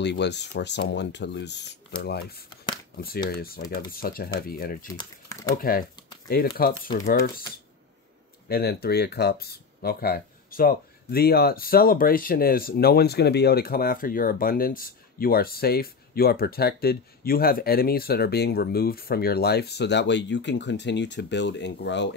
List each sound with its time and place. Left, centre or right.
0.0 s speech: left
8.5 s speech: left